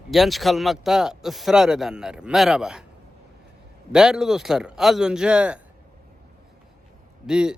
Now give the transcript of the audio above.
Genç kalmakta ısrar edenler merhaba. Değerli dostlar, az önce bir